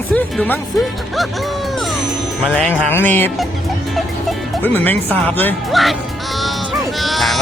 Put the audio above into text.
สิดูมั่งสิ แมลงหางหนีบ เฮ้ยเหมือนแมงสาบเลย หาง